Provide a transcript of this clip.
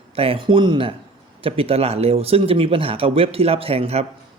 แต่หุ้นน่ะจะปิดตลาดเร็ว ซึ่งจะมีปัญหากับเว็บที่รับแทงครับ